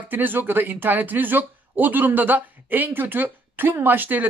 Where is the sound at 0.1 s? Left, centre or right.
Right.